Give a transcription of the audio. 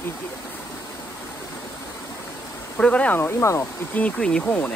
これがね、今の生きにくい日本をね、